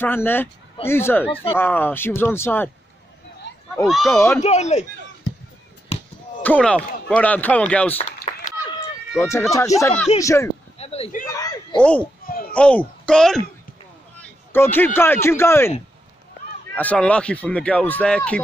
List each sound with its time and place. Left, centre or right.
0.0 s speech: centre
3.8 s speech: centre
4.4 s speech: left
6.4 s speech: centre
8.3 s a sound: left
9.2 s speech: centre
10.8 s a sound: left
11.2 s a sound: centre
11.8 s speech: centre
12.3 s babbling: left
12.5 s speech: centre
14.5 s speech: centre
16.7 s speech: centre